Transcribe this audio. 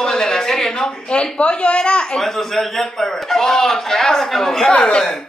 Como el de la serie, ¿no? El pollo era... El... Eso sea el yeta, güey. Oh, qué asco.